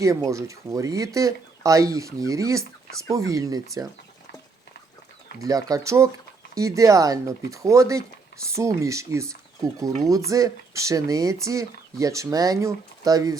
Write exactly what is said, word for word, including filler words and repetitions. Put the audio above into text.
Можуть хворіти, а їхній ріст сповільниться. Для качок ідеально підходить суміш із кукурудзи, пшениці, ячменю та вівсу.